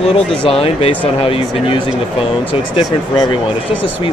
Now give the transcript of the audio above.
Little design based on how you've been using the phone, so it's different for everyone. It's just a sweet